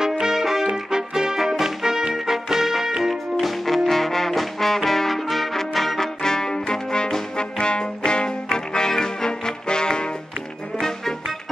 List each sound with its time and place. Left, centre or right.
0.2 s music: centre
3.6 s music: centre
5.9 s music: left